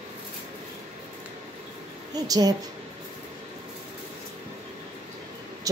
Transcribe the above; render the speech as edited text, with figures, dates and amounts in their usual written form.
Hey, Jip.